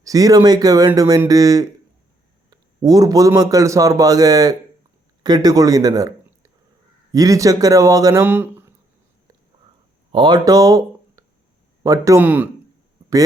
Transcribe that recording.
சீரமைக்க வேண்டும் என்று ஊர் பொதுமக்கள் சார்பாக கேட்டுக்கொள்கின்றனர். இருசக்கர வாகனம், ஆட்டோ மற்றும்.